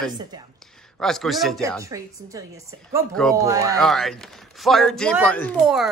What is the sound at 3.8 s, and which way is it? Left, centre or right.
Speech, centre.